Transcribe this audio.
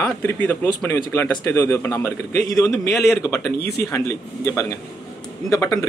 திருப்பி இதை க்ளோஸ் பண்ணி வச்சுக்கலாம், டஸ்ட் எதுவும் இது பண்ணாமல் இருக்கு. இது வந்து மேலேயே இருக்க button, easy handling. இங்கே பாருங்க, இந்த பட்டன்.